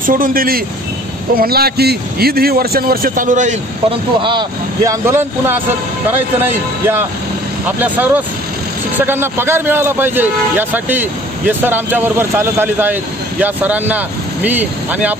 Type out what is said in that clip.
सोडून दिली. तो म्हणला की ईद ही वर्षानुवर्षे चालू राहील, परंतु हे आंदोलन पुन्हा असं करायचं नाही. या आपल्या सर्व शिक्षकांना पगार मिळाला पाहिजे, यासाठी हे सर आमच्याबरोबर चालत आलेच आहेत. या सरांना मी आणि.